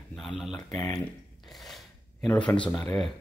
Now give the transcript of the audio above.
நான் நல்லா இருக்கேன். என்னோடய ஃப்ரெண்ட் சொன்னார்,